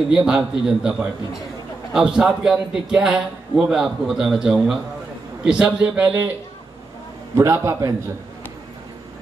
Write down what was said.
दिया भारतीय जनता पार्टी ने। अब 7 गारंटी क्या है वो मैं आपको बताना चाहूंगा कि सबसे पहले बुढ़ापा पेंशन।